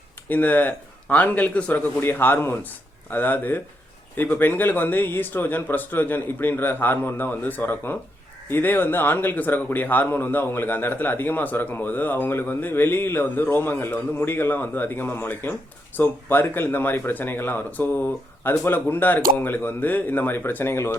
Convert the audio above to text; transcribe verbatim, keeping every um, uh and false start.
இந்த ஆண்களுக்கு சுரக்கக்கூடிய ஹார்மோன்ஸ், அதாவது இப்போ பெண்களுக்கு வந்து ஈஸ்ட்ரோஜன், ப்ரொஸ்ட்ரோஜன் இப்படின்ற ஹார்மோன் தான் வந்து சுரக்கும். இதே வந்து ஆண்களுக்கு சுரக்கக்கூடிய ஹார்மோன் வந்து அவங்களுக்கு அந்த இடத்துல அதிகமாக சுரக்கும் போது அவங்களுக்கு வந்து வெளியில வந்து ரோமங்கள்ல வந்து முடிகள்லாம் வந்து அதிகமாக முளைக்கும். ஸோ பருக்கள் இந்த மாதிரி பிரச்சனைகள்லாம் வரும். ஸோ அது போல் குண்டா இருக்கவங்களுக்கு வந்து இந்த மாதிரி பிரச்சனைகள் வரும்.